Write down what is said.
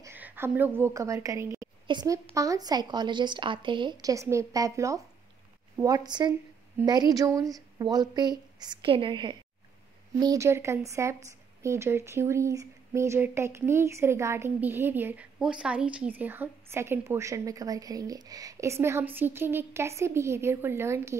हम लोग वो कवर करेंगे। इसमें 5 साइकोलॉजिस्ट आते हैं, जिसमें Pavlov, Watson, Mary Jones, Wolpe, Skinner हैं। Major concepts, major theories, major techniques regarding behaviour, वो सारी चीज़ें हम सेकंड पोर्शन में कवर करेंगे। इसमें हम सीखेंगे कैसे बिहेवियर को लर्न किया।